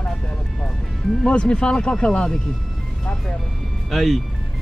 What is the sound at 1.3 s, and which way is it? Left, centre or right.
Speech, left.